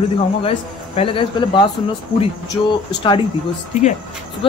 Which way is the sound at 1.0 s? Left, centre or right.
Centre.